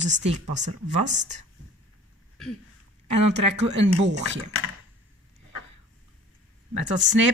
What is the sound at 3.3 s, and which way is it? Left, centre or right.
Speech, centre.